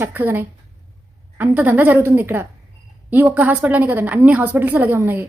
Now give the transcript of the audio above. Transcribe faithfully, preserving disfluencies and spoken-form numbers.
చక్కగానే. అంత దందా జరుగుతుంది ఇక్కడ. ఈ ఒక్క హాస్పిటల్ అనే కదండి, అన్ని హాస్పిటల్స్ అలాగే ఉన్నాయి.